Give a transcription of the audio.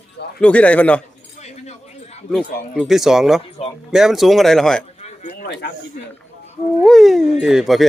ลูกที่ใดเพิ่นเนาะ ลูกที่สองเนาะ แม่มันสูงเท่าไหร่ละห้อย สูง 130 เนี่ย อุ้ยประเภท